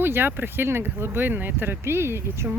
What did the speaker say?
Я прихильник глибинної терапії і чому